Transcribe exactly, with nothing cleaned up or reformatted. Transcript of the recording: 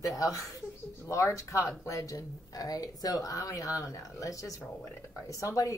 The large cock legend. All right. So, I mean, I don't know. Let's just roll with it. All right. Somebody.